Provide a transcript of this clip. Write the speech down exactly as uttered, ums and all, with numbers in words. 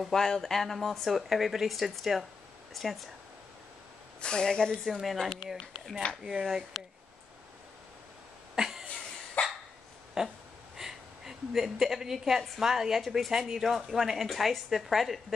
Wild animal, so everybody stood still. Stand still. Wait, I gotta zoom in on you, Matt. You're like very... Devin, you can't smile. You have to pretend you don't. You want to entice the predator.